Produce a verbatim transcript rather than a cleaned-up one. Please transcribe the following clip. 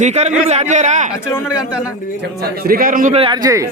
శ్రీకారం group add చేయరా? శ్రీకారం గ్రూప్ లో యాడ్ చేయి.